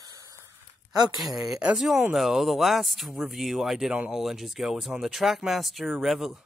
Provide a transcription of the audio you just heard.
Okay, as you all know, the last review I did on All Engines Go was on the Trackmaster